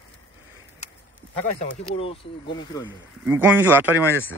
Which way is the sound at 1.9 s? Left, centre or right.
Centre.